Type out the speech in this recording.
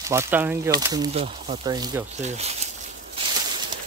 마땅한 게 없습니다. 마땅한 게 없어요.